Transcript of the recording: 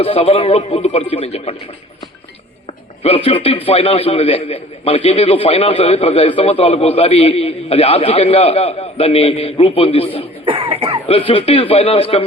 సవరణలో పొందుపరిచిందని చెప్పండి. ఇవాళ 15th finance ఉన్నదే మనకేదేదో ఫైనాన్స్ అనేది ప్రతి 5 సంవత్సరాలకు ఒకసారి అది ఆర్థికంగా దాన్ని రూపొందిస్తారు. 15th finance.